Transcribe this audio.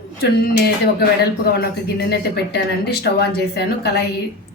చూడండి, నేనైతే ఒక వెడల్పుగా ఉన్న ఒక గిన్నెనైతే పెట్టానండి. స్టవ్ ఆన్ చేశాను. కళాయి.